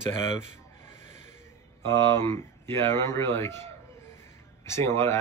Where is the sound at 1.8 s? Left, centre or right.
Centre.